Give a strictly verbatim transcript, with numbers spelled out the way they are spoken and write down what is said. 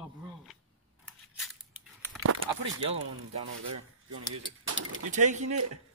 Oh, bro. I put a yellow one down over there if you want to use it. You're taking it?